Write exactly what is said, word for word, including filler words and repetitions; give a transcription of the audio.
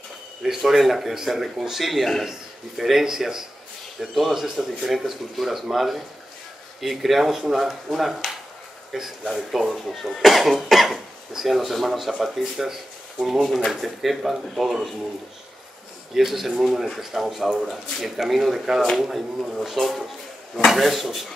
La historia en la que se reconcilian las diferencias de todas estas diferentes culturas madre y creamos una, una que es la de todos nosotros. Decían los hermanos zapatistas, un mundo en el que quepan todos los mundos. Y ese es el mundo en el que estamos ahora. Y el camino de cada una y uno de nosotros, los rezos.